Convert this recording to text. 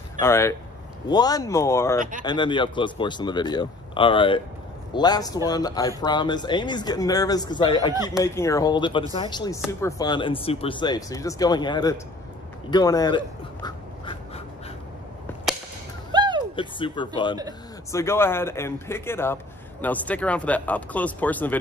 All right, one more, and then the up-close portion of the video. All right, last one, I promise. Amy's getting nervous because I keep making her hold it, but it's actually super fun and super safe. So you're just going at it, going at it. Woo! It's super fun. So go ahead and pick it up. Now stick around for that up-close portion of the video.